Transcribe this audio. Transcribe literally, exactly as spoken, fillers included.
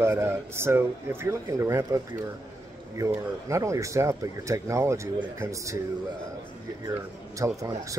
But uh, so if you're looking to ramp up your your not only your staff but your technology when it comes to uh, your telephonic